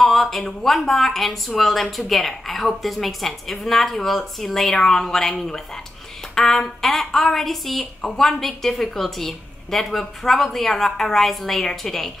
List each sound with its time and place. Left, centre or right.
0.0 s a woman's voice: centre